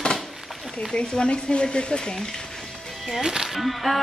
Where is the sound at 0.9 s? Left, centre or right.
Left.